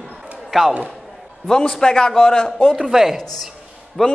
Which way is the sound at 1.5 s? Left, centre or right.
Centre.